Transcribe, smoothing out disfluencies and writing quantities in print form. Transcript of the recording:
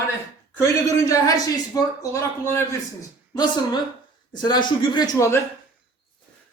Yani köyde durunca her şeyi spor olarak kullanabilirsiniz. Nasıl mı? Mesela şu gübre çuvalı.